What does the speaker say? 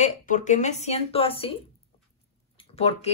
¿Por qué me siento así? ¿Por qué?